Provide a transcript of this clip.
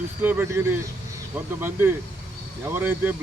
దృష్టిలో పెట్టుకుని కొంతమంది ఎవరైతే